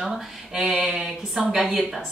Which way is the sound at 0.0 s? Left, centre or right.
Centre.